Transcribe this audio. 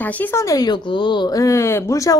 다 씻어내려고, 예, 물 샤워.